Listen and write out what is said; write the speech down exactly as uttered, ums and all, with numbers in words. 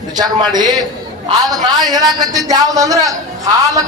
ವಿಚಾರ ಮಾಡಿ. ಆದ್ರ ನಾ ಹೇಳಾಕತ್ತಿದ್ ಯಾವ್ದಂದ್ರ ಹಾಲ.